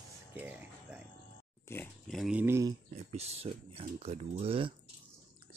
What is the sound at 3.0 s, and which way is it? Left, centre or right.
Speech, right.